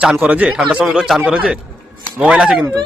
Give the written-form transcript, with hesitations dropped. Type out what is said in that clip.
চান করো যে, ঠান্ডার সময় রোজ চান করো যে, মোবাইল আছে কিন্তু।